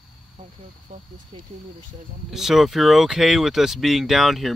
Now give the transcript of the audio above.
I don't care what the fuck this K2 meter says. I'm leaving. So if you're okay with us being down here,